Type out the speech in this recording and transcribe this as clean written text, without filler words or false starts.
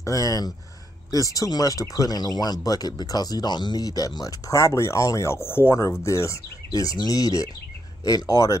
And it's too much to put into one bucket because you don't need that much. Probably only a quarter of this is needed in order